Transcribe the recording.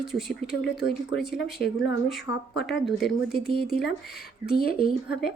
চুষি পিঠেগুলো তৈরি করেছিলাম সেগুলো আমি সব কটা দুধের মধ্যে দিয়ে দিলাম। দিয়ে এইভাবে।